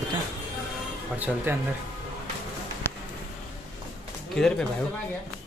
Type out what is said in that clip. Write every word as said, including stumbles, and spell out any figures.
और चलते हैं अंदर। किधर पे भाई?